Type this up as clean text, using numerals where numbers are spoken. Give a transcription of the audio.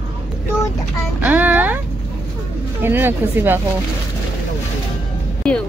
हेर्नु न खुसी भएको।